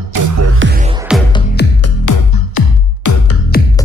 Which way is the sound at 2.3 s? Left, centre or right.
Left.